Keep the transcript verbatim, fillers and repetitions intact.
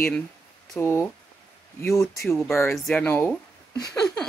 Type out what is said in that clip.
To YouTubers, you know.